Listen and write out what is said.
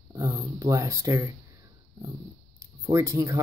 Blaster. 14 cards.